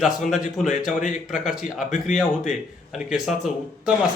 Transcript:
जास्वंदाची फुलं याच्यामध्ये एक प्रकारची अभिक्रिया होते आणि केसाचं उत्तम असं.